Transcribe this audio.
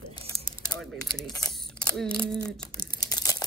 That would be pretty sweet.